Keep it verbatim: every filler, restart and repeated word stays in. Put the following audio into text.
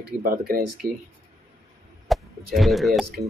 की बात करें इसकी, तो चेहरे पे स्किन।